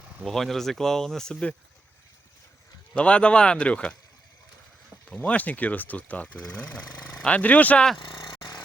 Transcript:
Вогонь розіклав вони собі. Давай, давай, Андрюха. Помощники ростуть татові, не? Андрюша!